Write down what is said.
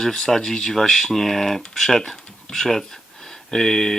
Wsadzić właśnie przed.